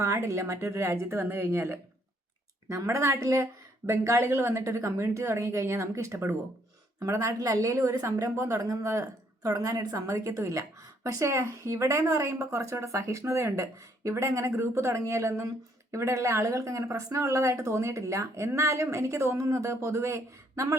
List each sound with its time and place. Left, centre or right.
0.0 s a woman's voice: right
2.6 s a woman's voice: right